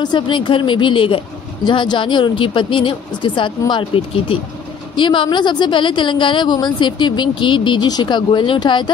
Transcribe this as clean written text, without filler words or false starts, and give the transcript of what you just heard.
उसे अपने घर में भी ले गए, जहां जानी और उनकी पत्नी ने उसके साथ मारपीट की थी। ये मामला सबसे पहले तेलंगाना women safety wing की डीजी शिखा गोयल ने उठाया था।